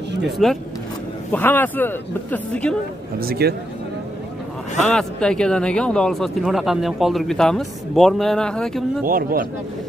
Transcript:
Do'stlar, bu hammasi bitta siznikimi? Bizniki. Hammasi bitta akadan ekan. Xudo xohlasa, telefon raqamini ham qoldirib ketamiz. Bormi yana axir aka bundan? Bor, bor.